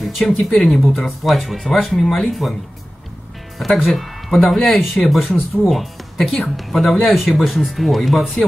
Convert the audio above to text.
Чем теперь они будут расплачиваться? Вашими молитвами? А также подавляющее большинство, таких подавляющее большинство, ибо все.